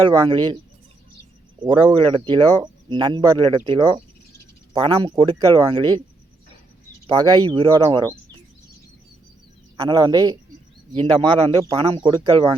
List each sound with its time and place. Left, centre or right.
0.0 s speech: centre
1.6 s speech: centre
7.1 s speech: centre
9.7 s speech: centre